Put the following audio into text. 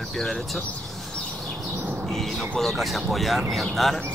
El pie derecho y no puedo casi apoyar ni andar.